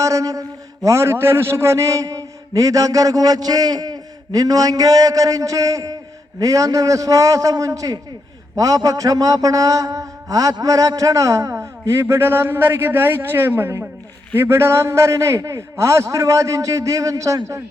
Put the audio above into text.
వారు తెలుసుకొని నీ దగ్గరకు వచ్చి నిన్ను అంగీకరించి నీ అందు విశ్వాసం ఉంచి పాప క్షమాపణ, ఆత్మరక్షణ ఈ బిడ్డలందరికీ దయచేయమని ఈ బిడ్డలందరినీ ఆశీర్వాదించి దీవించండి.